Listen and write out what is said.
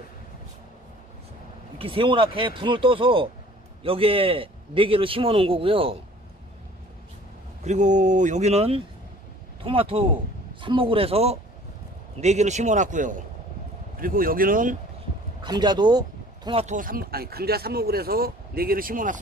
이렇게 세모나게 분을 떠서 여기에 4개를 심어 놓은 거고요. 그리고 여기는 토마토 삽목을 해서 4개를 심어 놨고요. 그리고 여기는 감자도 감자 삽목을 해서 4개를 심어 놨습니다.